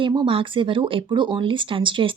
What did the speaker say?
ఏమో మార్క్స్ ఇవ్వరు, ఎప్పుడు ఓన్లీ స్టంట్స్ చేస్తారు.